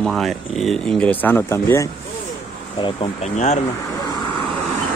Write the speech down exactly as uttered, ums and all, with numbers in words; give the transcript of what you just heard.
Vamos a ir ingresando también para acompañarlo.